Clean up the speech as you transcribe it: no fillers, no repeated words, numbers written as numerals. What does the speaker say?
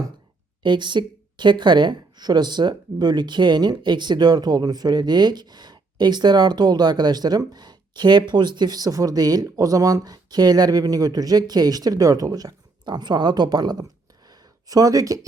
Eksi k kare şurası bölü k'nin eksi 4 olduğunu söyledik. Eksiler artı oldu arkadaşlarım. K pozitif 0 değil. O zaman k'ler birbirini götürecek. K eşittir 4 olacak. Tamam, sonra da toparladım. Sonra diyor ki